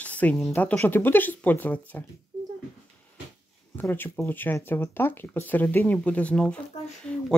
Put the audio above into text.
Синім, да? То що ти будеш використовувати це? Да. Коротше, виходить вот так. І посередині буде знов. Пока що.